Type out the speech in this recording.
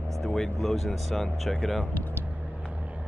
It's the way it glows in the sun. Check it out.